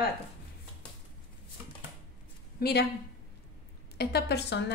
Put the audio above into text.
Mira, esta persona.